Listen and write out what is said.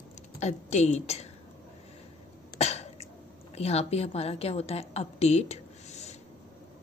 Update, यहाँ पे हमारा क्या होता है, अपडेट।